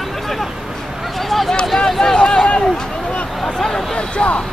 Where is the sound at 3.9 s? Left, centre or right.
Left.